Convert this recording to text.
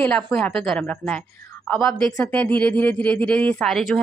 तेल आपको यहाँ पे गर्म रखना है। अब आप देख सकते हैं धीरे धीरे धीरे धीरे ये सारे जो है।